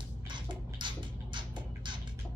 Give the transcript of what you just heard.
(no speech)